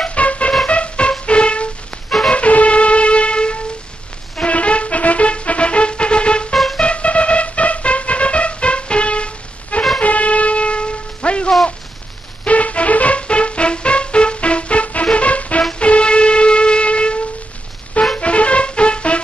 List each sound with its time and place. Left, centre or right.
0.1 s music: left
2.3 s music: left
6.5 s music: centre
6.8 s music: left
10.0 s wind instrument: left
12.4 s music: left
15.8 s wind instrument: left
18.1 s music: left